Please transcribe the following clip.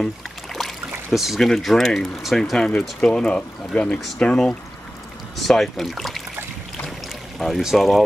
This is going to drain at the same time that it's filling up. I've got an external siphon. You saw all